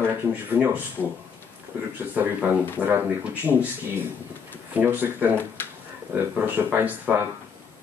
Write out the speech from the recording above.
O jakimś wniosku, który przedstawił pan radny Kuciński. Wniosek ten, proszę państwa,